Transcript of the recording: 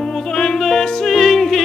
Then the singing.